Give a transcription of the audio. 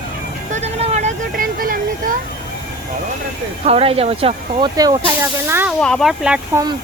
তো তোমরা হাওড়া ট্রেন পেলাম নি তো? হাওড়ায় যাবো চ। ওতে ওঠা যাবে না, ও আবার প্ল্যাটফর্ম।